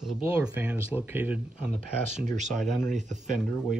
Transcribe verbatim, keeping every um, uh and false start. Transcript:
So the blower fan is located on the passenger side underneath the fender, way